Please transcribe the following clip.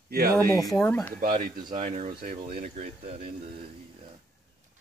Yeah, normal form. The body designer was able to integrate that into the